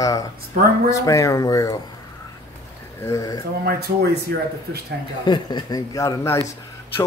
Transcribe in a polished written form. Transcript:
Sperm whale? Sperm whale. Yeah. Some of my toys here at the fish tank. Got a nice.